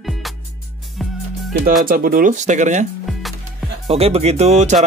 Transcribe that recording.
Kita cabut dulu stekernya. Oke, begitu cara.